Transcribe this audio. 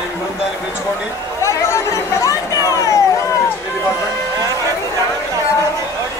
బృందాన్ని పిలుచుకోండి. డిపార్ట్మెంట్.